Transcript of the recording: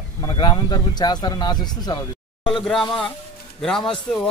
మన గ్రామం తరపున చేస్తారని ఆశిస్తూ సెలవు. గ్రామస్తు.